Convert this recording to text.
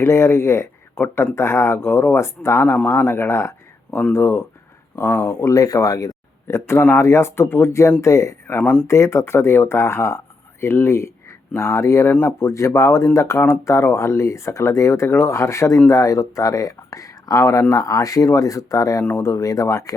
ಮಹಿಳೆಯರಿಗೆ ಕೊಟ್ಟಂತಹ ಗೌರವ ಸ್ಥಾನಮಾನಗಳ ಒಂದು ಉಲ್ಲೇಖವಾಗಿದೆ. ಯತ್ರ ನಾರ್ಯಸ್ತು ಪೂಜ್ಯಂತೆ ರಮಂತೆ ತತ್ರ ದೇವತಾಃ. ಎಲ್ಲಿ ನಾರಿಯರನ್ನು ಪೂಜ್ಯಭಾವದಿಂದ ಕಾಣುತ್ತಾರೋ ಅಲ್ಲಿ ಸಕಲ ದೇವತೆಗಳು ಹರ್ಷದಿಂದ ಇರುತ್ತಾರೆ, ಅವರನ್ನು ಆಶೀರ್ವದಿಸುತ್ತಾರೆ ಅನ್ನುವುದು ವೇದವಾಕ್ಯ.